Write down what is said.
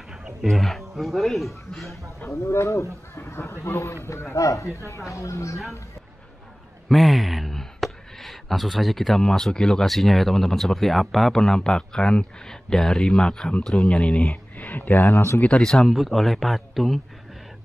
Ya. Men, langsung saja kita memasuki lokasinya ya teman-teman. Seperti apa penampakan dari makam Trunyan ini. Dan langsung kita disambut oleh patung.